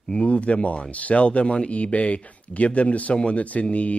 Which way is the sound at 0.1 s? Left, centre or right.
Left.